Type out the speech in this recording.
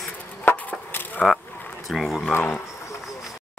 Ah, petit mouvement.